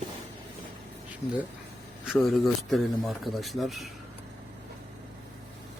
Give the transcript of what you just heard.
Şimdi şöyle gösterelim arkadaşlar.